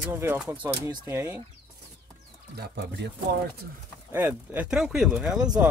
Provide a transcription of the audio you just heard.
Vamos ver, ó, quantos ovinhos tem aí. Dá pra abrir a porta. É tranquilo. Elas, ó,